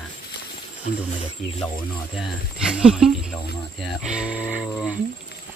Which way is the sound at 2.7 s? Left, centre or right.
Centre.